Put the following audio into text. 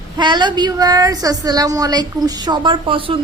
Hello viewers, আসসালামু আলাইকুম। সবার পছন্দ।